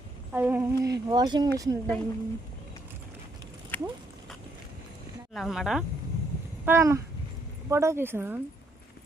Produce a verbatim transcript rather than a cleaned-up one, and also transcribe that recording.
అది washing machine అనమాట. పదమ్మా, ఫోటో తీసాను.